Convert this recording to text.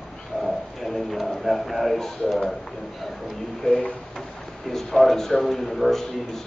And in mathematics from the UK. He has taught in several universities.